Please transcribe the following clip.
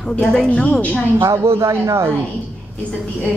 How do they know? How will they know? Is that the